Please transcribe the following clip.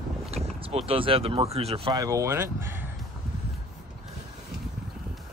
This boat does have the Mercruiser 5.0 in it.